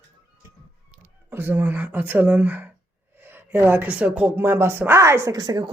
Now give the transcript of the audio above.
O zaman atalım. Ya da arkadaşlar korkmaya bastım. Ay sakın sakın.